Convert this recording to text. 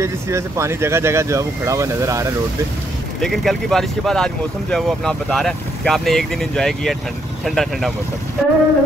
जिसकी वजह से पानी जगह जगह जो है वो खड़ा हुआ नज़र आ रहा है रोड पे। लेकिन कल की बारिश के बाद आज मौसम जो है वो अपना आप बता रहा है कि आपने एक दिन एंजॉय किया ठंडा ठंडा मौसम।